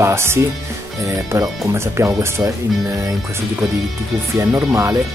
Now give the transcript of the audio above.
Bassi, però come sappiamo questo in questo tipo di cuffie è normale.